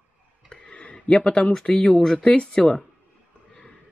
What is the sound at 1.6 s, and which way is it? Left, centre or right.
Speech, left.